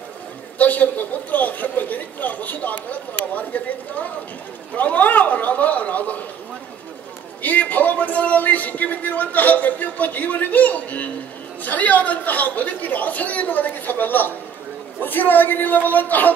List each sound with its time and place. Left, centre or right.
0.6 s a man's voice: left
4.7 s a man's voice: left
7.4 s a man's voice: left